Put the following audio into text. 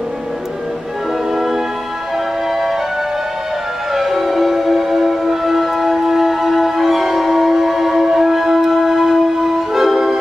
(no speech)